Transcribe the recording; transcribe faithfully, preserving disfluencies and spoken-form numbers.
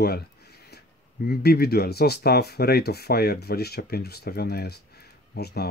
B B Duel zostaw, Rate of Fire dwadzieścia pięć ustawione jest, można.